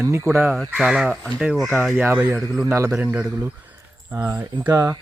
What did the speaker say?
అన్నీ కూడా చాలా అంటే ఒక 50 అడుగులు, 42 అడుగులు, ఇంకా.